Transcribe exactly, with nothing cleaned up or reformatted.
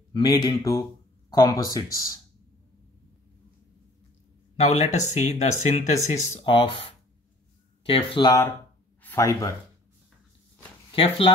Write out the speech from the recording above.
made into composites. Now let us see the synthesis of Kevlar fiber. Kevlar